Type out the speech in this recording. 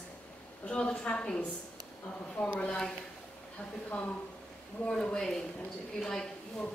But all the trappings of her former life have become worn away, and if you like, your